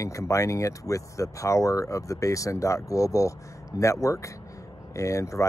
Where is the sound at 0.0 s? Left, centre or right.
Left.